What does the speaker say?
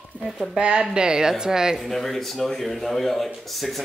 It's a bad day, that's right. We never get snow here, and now we got like 6.